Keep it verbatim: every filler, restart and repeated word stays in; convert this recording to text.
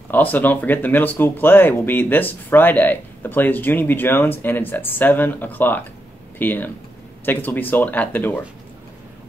Also, don't forget the middle school play will be this Friday. The play is Junie B. Jones, and it's at seven o'clock P M. Tickets will be sold at the door.